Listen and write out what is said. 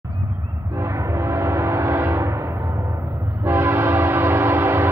(no speech)